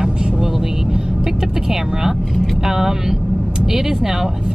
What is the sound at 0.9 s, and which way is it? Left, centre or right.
Speech, right.